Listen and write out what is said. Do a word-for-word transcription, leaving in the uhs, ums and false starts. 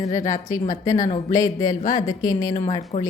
ಅಂದರೆ ರಾತ್ರಿಗೆ ಮತ್ತೆ ನಾನು ಒಬ್ಬಳೇ ಇದ್ದೆ ಅಲ್ವಾ, ಅದಕ್ಕೆ ಇನ್ನೇನು ಮಾಡ್ಕೊಳ್ಳಿ.